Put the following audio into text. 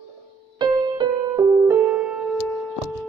(no speech)